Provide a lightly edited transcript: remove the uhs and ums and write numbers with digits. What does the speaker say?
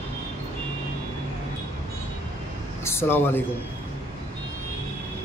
अस्सलाम वालेकुम।